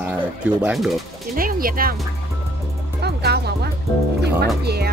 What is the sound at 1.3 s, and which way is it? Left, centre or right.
Speech, right.